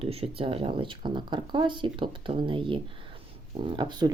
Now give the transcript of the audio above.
Що ця лялечка на каркасі, тобто в неї абсолютно.